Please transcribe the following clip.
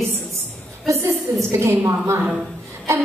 Persistence became our motto. And